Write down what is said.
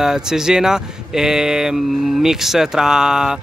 Cesena, mix tra